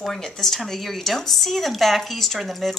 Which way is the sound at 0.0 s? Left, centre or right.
Centre.